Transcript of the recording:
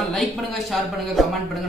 Like பண்ணுங்க, share பண்ணுங்க, comment பண்ணுங்க.